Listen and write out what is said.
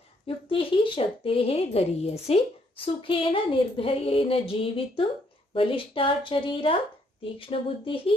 युक्तिः शक्तेः गरीयसी। सुखेन निर्भयेन जीवितुं बलिष्ठात् शरीरात् तीक्ष्णबुद्धिः।